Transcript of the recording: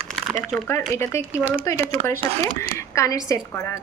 এটা চোকার, এটাতে কি বলতো, এটা চোকারের সাথে কানের সেট করা।